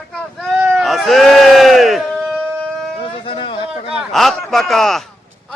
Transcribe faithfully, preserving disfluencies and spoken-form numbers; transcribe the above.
আছে। হাত পাকা।